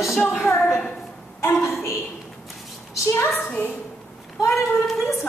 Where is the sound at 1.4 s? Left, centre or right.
Left.